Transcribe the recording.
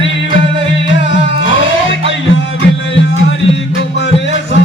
வேலையா ஐயா விளையாடி குமரேசா.